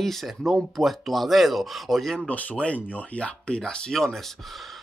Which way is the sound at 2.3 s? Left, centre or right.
Left.